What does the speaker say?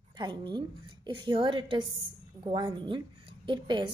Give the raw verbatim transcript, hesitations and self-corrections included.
thymine, if here it is guanine, it pairs.